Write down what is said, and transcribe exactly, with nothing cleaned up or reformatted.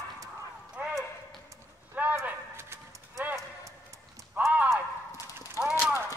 Eight, seven, six, five, four.